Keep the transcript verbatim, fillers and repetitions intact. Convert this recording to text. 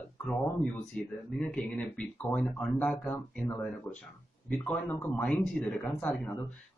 Chrome use ചെയ്ത് നിങ്ങൾക്ക് എങ്ങനെ ബിറ്റ് കോയിൻ ഉണ്ടാക്കാം എന്നുള്ളതിനെ കുറിച്ചാണ്. ബിറ്റ് കോയിൻ നമുക്ക് മൈൻ ചെയ്തെടുക്കാൻ സാധിക്കണം. അത്.